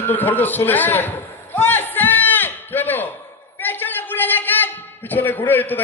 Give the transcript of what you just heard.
সুন্দর খরগোশ চলে এসেছে দেখো। ও স্যার, কি হলো? পেছনে ঘুরে দেখেন। পিছনে ঘুরে তো।